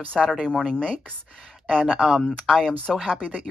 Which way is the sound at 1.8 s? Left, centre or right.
Centre.